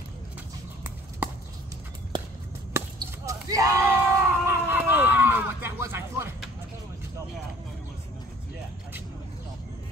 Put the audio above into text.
Yeah! I didn't know what that was. I thought it was a double. Yeah, I thought it was a double. Yeah, I thought it was a double.